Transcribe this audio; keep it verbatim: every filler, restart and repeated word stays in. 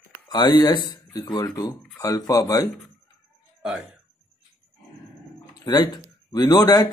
I S equal to alpha by I, right? We know that.